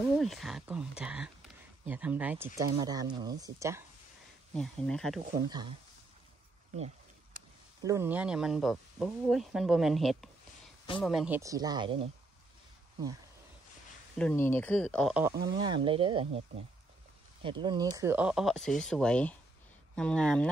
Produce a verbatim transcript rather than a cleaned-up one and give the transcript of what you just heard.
โอ้ยขากล้องจ๋าอย่าทำร้ายจิตใจมาดามอย่างนี้สิจ๊ะ เนี่ยเห็นไหมคะทุกคนค่ะ เนี่ย รุ่นเนี้ยเนี่ยมันแบบโอ้ยมันโบแมนเห็ด มันโบแมนเห็ดขี้ลายด้วยเนี่ย เนี่ย รุ่นนี้เนี่ยคืออ้อๆงามๆเลยเด้อเห็ดเนี่ย เห็ดรุ่นนี้คืออ้อๆสวยๆ งามๆนะ